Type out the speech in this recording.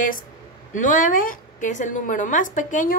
Es 9, que es el número más pequeño.